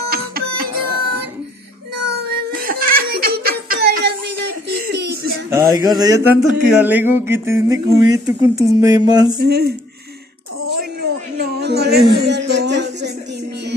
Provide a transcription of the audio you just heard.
Perdón. No, bebé, no le quito cara, mi gatitita. Ay, gorda, ya tanto que alego que te den de comer tú con tus memas. Ay, no, no, no le gustó. Sentimiento.